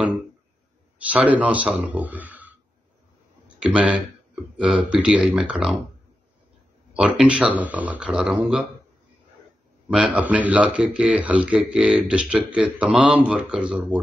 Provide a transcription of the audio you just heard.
9.5 साल हो गए कि मैं पीटीआई में खड़ा हूं और इंशाअल्लाह ताला खड़ा रहूंगा। मैं अपने इलाके के, हलके के, डिस्ट्रिक्ट के तमाम वर्कर्स और वोट।